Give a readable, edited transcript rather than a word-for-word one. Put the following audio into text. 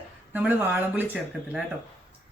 നമ്മൾ വാളംപുളി ചേർക്കത്തില്ല കേട്ടോ.